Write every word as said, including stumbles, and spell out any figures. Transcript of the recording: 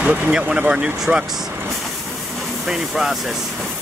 Looking at one of our new trucks, cleaning process.